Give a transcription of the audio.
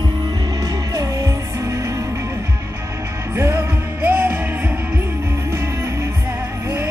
Can't see.